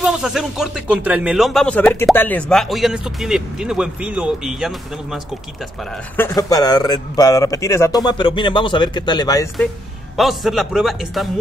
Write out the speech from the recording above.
Vamos a hacer un corte contra el melón, vamos a ver qué tal les va. Oigan, esto tiene buen filo y ya no tenemos más coquitas para repetir esa toma, pero miren, vamos a ver qué tal le va este. Vamos a hacer la prueba, está muy